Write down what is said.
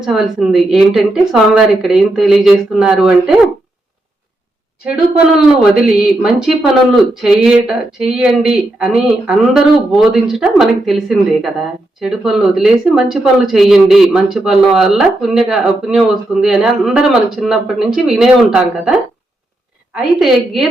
గమనించవలసింది ఏంటంటే, స్వామివారు ఇక్కడ ఏం తెలియజేస్తున్నారు అంటే, చెడు పనులను వదిలి మంచి పనులు చెయ్యండి అని అందరూ బోధించుట మనకి తెలిసిందే కదా. చెడు పనులు వదిలేసి మంచి పనులు చెయ్యండి, మంచి పనుల వల్ల పుణ్యం వస్తుంది అని అందరూ మనం చిన్నప్పటి నుంచి వినే ఉంటాం కదా. అయితే గీత